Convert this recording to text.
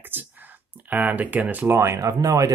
And again, this line. I've no idea.